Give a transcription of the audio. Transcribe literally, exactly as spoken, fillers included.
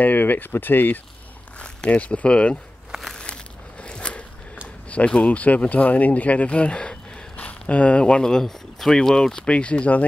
Area of expertise, yes, the fern, so-called serpentine indicator fern, uh, one of the three world species, I think.